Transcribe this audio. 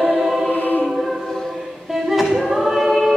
And they're going.